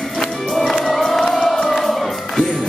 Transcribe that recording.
Yeah.